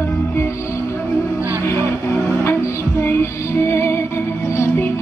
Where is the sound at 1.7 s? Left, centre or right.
Left.